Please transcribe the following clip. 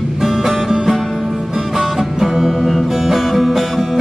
(no speech)